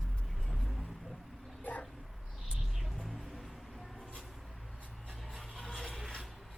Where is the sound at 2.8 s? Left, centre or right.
Centre.